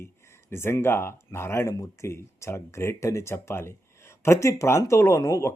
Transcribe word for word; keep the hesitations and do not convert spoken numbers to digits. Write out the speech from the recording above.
నిజంగా నారాయణమూర్తి చాలా గ్రేట్ అని చెప్పాలి. ప్రతి ప్రాంతంలోనూ.